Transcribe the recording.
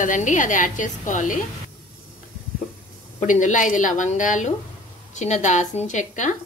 కదండి, అది యాడ్ చేసుకోవాలి. ఇప్పుడు ఇందులో 5 లవంగాలు, చిన్న దాల్చిన చెక్క,